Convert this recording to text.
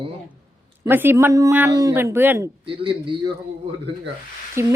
มันสิมันๆเพื่อน ติดลิ้นดีอยู่ครับพูดถึงก็ ๆ